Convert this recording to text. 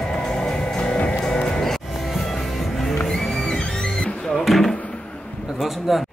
Zo, dat was hem dan.